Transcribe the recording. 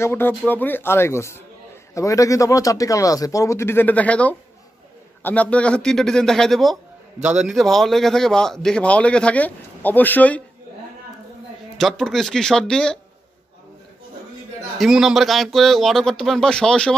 কাপড়টা পুরোপুরি 2.5 গজ এবং এটা কিন্তু আপনার 4টি কালার আছে। পরবর্তী ডিজাইনটা দেখাই দাও। আমি আপনাদের কাছে 3টে ডিজাইন দেখাই দেবো। যাদের নিতে ভালো লেগে থাকে বা দেখে ভালো লেগে থাকে অবশ্যই ঝটপট করে স্ক্রিনশট দিয়ে ইমো নাম্বারে কানেক্ট করে অর্ডার করতে পারেন বা সরাসরি।